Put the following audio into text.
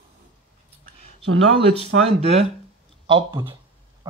So now let's find the output.